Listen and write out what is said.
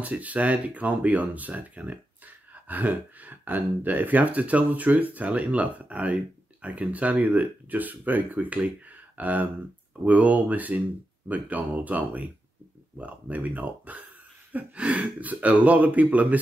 It's said, it can't be unsaid, can it? And if you have to tell the truth, tell it in love. I can tell you that just very quickly, we're all missing McDonald's, aren't we? Well, maybe not. A lot of people are missing.